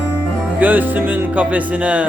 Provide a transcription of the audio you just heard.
Göğsümün kafesine.